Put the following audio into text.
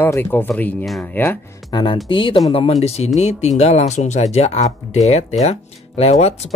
Recovery-nya ya. Nah, nanti teman-teman di sini tinggal langsung saja update ya lewat.